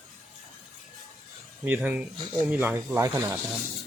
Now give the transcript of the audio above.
มีทั้งโอ้มีหลายหลายขนาดนะครับ